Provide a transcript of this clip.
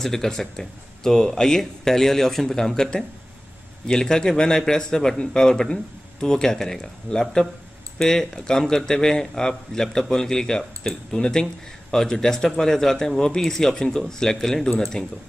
Consider कर सकते हैं। तो आइए पहले वाले ऑप्शन पे काम करते हैं। ये लिखा कि when I press the button, power button, तो वो क्या करेगा। लैपटॉप पे काम करते हुए आप लैपटॉप वाले के लिए क्या do nothing, और जो डेस्कटॉप वाले हज़रात हैं वो भी इसी ऑप्शन को सिलेक्ट कर लें, do nothing को।